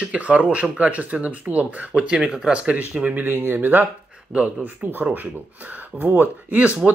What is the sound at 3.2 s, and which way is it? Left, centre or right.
Speech, right.